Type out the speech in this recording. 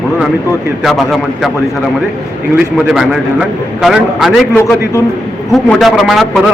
म्हणून आम्ही तो त्या भागामध्ये, त्या परिसरामध्ये इंग्लिशमध्ये बॅनर ठेवला, कारण अनेक लोक तिथून खूप मोठ्या प्रमाणात.